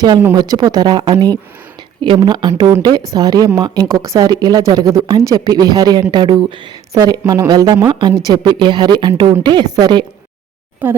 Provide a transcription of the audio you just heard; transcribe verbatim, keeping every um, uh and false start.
విషయాలను మర్చిపోతారా అని యమున అంటూ ఉంటే, సారీ అమ్మ, ఇంకొకసారి ఇలా జరగదు అని చెప్పి విహారీ అంటాడు. సరే మనం వెళ్దామా అని చెప్పి విహారీ అంటూ ఉంటే, సరే పద.